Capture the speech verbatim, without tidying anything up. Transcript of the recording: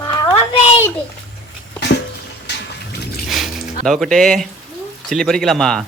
தவக்குட்டி, chilli பொரிக்கலாமா?